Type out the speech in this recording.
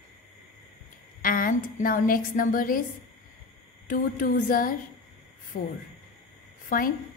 And now next number is 2 twos are 4. Fine.